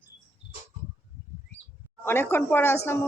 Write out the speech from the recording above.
অনেকক্ষণ পর আসলাম।